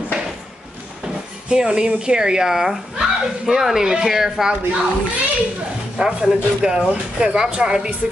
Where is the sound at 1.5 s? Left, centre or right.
Centre.